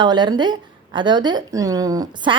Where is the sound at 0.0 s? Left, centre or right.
Centre.